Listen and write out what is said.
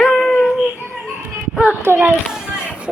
Okay guys.